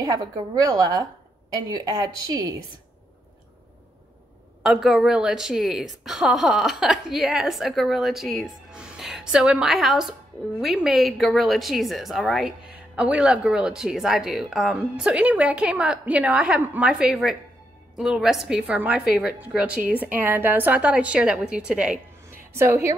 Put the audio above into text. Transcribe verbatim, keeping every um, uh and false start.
You have a gorilla and you add cheese. A gorilla cheese. Ha ha. Yes, a gorilla cheese. So in my house, we made gorilla cheeses, all right? Uh, we love gorilla cheese. I do. Um, so anyway, I came up, you know, I have my favorite little recipe for my favorite grilled cheese, and uh, so I thought I'd share that with you today. So here